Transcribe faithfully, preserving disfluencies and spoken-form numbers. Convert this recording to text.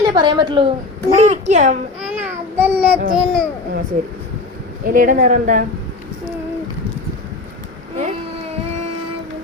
അല്ലേ പറയാൻ പറ്റുള്ളൂ? ഇവിടെ ഇരിക്കാം. ആ ശരി. ഇലയുടെ നിറം എന്താ? ഏ?